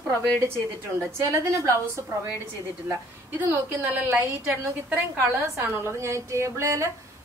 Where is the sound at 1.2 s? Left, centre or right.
Right.